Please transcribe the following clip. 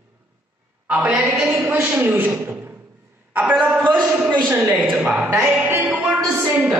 आपण या ठिकाणी इक्वेशन लिहू शकतो. आपल्याला फर्स्ट इक्वेशन लिहायचं पहा, directly toward the centre.